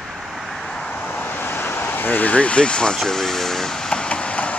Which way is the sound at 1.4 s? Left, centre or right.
Left.